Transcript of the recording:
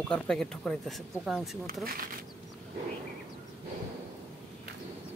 পোকার প্যাকেট ঠোকরাইতেছে, পোকা আনছি মাত্র।